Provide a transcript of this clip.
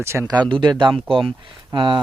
কারণ দুধের দাম কম।